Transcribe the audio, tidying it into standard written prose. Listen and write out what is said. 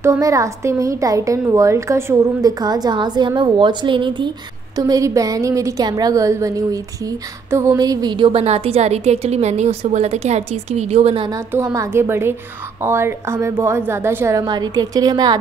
तो हमें रास्ते में ही टाइटन वर्ल्ड का शोरूम दिखा जहाँ से हमें वॉच लेनी थी। तो मेरी बहन ही मेरी कैमरा गर्ल बनी हुई थी, तो वो मेरी वीडियो बनाती जा रही थी। एक्चुअली मैंने ही उससे बोला था कि हर चीज़ की वीडियो बनाना। तो हम आगे बढ़े और हमें बहुत ज़्यादा शर्म आ रही थी। एक्चुअली हमें।